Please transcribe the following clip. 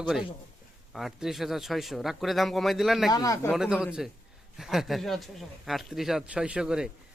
করে 38,600। রাগ করে দাম কমাই দিলেন নাকি? না, মনে তো হচ্ছে। 38,600। 38,600 করে।